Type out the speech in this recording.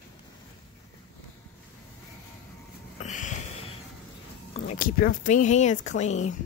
Keep your hands clean.